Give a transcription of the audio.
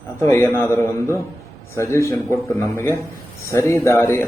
ಅಥವಾ ಏನಾದರೂ ಒಂದು ಸಜೆಷನ್ ಕೊಟ್ಟು ನಮಗೆ ಸರಿ ದಾರಿ.